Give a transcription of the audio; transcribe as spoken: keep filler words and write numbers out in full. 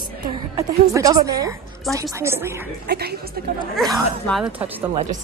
I thought he was the governor. Legislator. I thought he was the governor. Lila touched the legislator.